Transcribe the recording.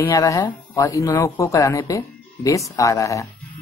नहीं आ रहा है और इन दोनों को कराने पे बेस आ रहा है।